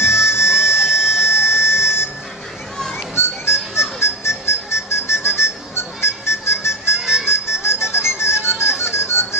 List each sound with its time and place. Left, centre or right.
0.0 s a sound: left
3.2 s music: left
7.0 s music: centre
7.2 s music: left